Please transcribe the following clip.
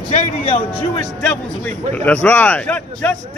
JDL, Jewish Devils League. That's right. Just.